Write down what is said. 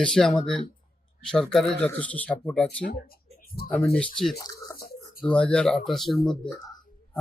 দেশে আমাদের সরকারের যথেষ্ট সাপোর্ট আছে। আমি নিশ্চিত 2028-এর মধ্যে।